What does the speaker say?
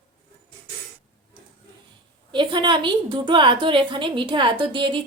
এখানে আমি দুটো আতর, এখানে মিঠা আতর দিয়ে দিচ্ছি।